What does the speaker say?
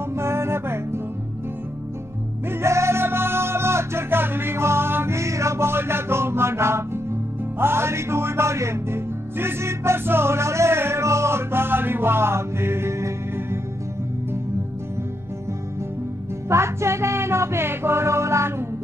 Non me ne pento. Migliere mamma cercate li guanti, non voglio domandare ai tuoi parenti, si persona le porta li guanti. Facce de no pecoro la nudo.